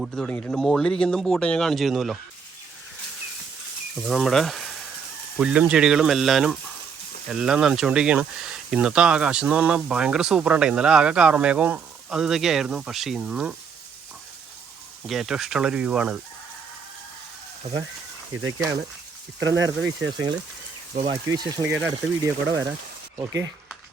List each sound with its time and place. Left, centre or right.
0.0 s speech: centre
4.0 s speech: centre
15.0 s speech: centre
19.4 s speech: right
20.9 s speech: right